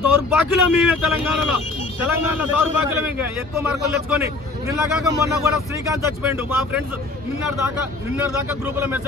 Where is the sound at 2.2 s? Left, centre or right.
Centre.